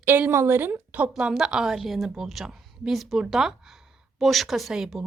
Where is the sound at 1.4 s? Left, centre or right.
Centre.